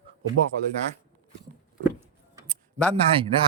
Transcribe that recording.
ผมบอกก่อนเลยนะ ด้านในนะ